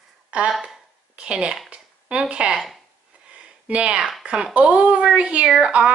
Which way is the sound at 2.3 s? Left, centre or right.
Right.